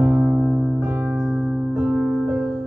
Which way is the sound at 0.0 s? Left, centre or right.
Centre.